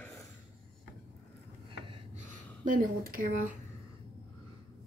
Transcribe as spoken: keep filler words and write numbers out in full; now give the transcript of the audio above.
Let me hold the camera.